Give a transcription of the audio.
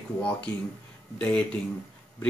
Walking, dieting,